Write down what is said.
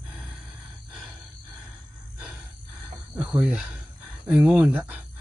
ꯑꯩꯈꯣꯏꯗ, ꯑꯩꯉꯣꯟꯗ꯫